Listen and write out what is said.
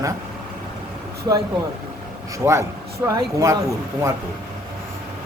না? সোয়াই কুমারপুর। সোয়াই সোহাই কুমারপুর। কুমারপুর।